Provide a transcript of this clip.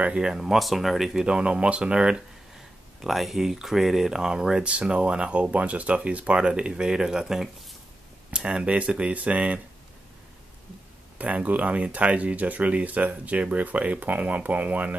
Right here, and Muscle Nerd. If you don't know Muscle Nerd, like he created Red Snow and a whole bunch of stuff. He's part of the Evaders, I think. And basically he's saying TaiG just released a jailbreak for 8.1.1.